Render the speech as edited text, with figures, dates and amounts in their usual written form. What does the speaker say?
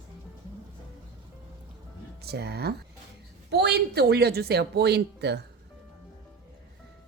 자, 포인트 올려주세요. 포인트.